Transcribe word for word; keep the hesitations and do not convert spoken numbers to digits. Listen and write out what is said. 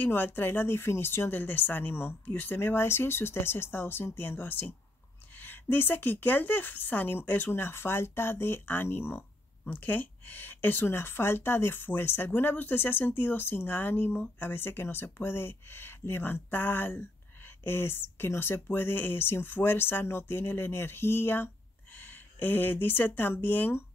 Continuar, trae la definición del desánimo y usted me va a decir si usted se ha estado sintiendo así. Dice aquí que el desánimo es una falta de ánimo, ¿ok? Es una falta de fuerza. ¿Alguna vez usted se ha sentido sin ánimo? A veces que no se puede levantar, es que no se puede, eh, sin fuerza, no tiene la energía. Eh, dice también.